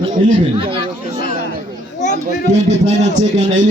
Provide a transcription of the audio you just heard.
11 20 final second.